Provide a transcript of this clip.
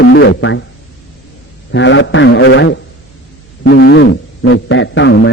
เรื่อยไป ถ้าเราตั้งเอาไว้ นิ่งๆไม่แตะต้องมัน